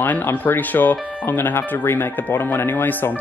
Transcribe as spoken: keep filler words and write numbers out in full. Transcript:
I'm pretty sure I'm gonna have to remake the bottom one anyway, so I'm